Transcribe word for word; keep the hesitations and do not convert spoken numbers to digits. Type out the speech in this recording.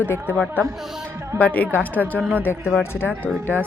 দেখতে পারতাম, বাট এই গাছটার জন্য দেখতে পারছি না। তো এটা।